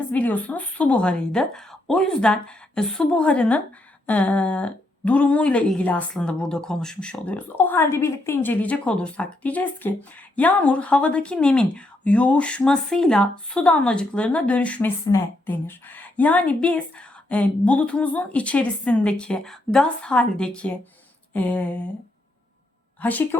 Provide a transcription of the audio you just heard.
Biliyorsunuz su buharıydı. O yüzden su buharının durumuyla ilgili aslında burada konuşmuş oluyoruz. O halde birlikte inceleyecek olursak diyeceğiz ki yağmur havadaki nemin yoğuşmasıyla su damlacıklarına dönüşmesine denir. Yani biz bulutumuzun içerisindeki gaz haldeki H2